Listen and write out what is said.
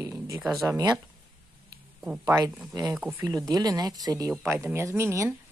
De casamento com o pai, com o filho dele, né? Que seria o pai das minhas meninas.